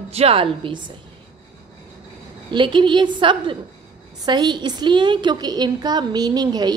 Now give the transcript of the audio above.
जाल भी सही है। लेकिन ये सब सही इसलिए है क्योंकि इनका मीनिंग है।